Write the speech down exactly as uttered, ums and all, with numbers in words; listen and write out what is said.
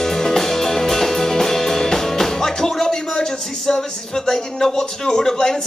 I called up the emergency services, but they didn't know what to do, who to blame. And